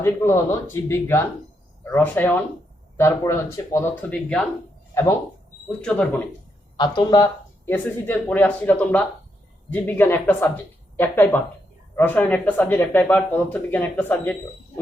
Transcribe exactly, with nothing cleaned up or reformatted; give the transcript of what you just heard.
সাবজেক্টগুলো হলো জীববিজ্ঞান, রসায়ন, তারপরে হচ্ছে পদার্থবিজ্ঞান এবং উচ্চতর গণিত। আর তোমরা এসএসসিতে পড়ে আসছিল তোমরা জীববিজ্ঞান একটা সাবজেক্ট, একটাই পার্ট, রসায়ন একটা সাবজেক্ট, একটাই পার্ট, পদার্থবিজ্ঞান একটা সাবজেক্ট।